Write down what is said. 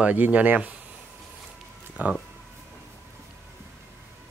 Zin cho anh em. Đó.